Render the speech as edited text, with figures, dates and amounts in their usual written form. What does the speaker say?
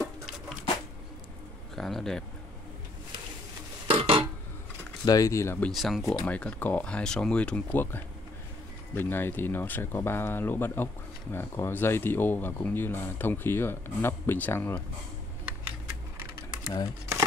Khá là đẹp. Đây thì là bình xăng của máy cắt cỏ 260 Trung Quốc này. Bình này thì nó sẽ có 3 lỗ bắt ốc và có dây ti ô và cũng như là thông khí ở nắp bình xăng rồi. Đấy.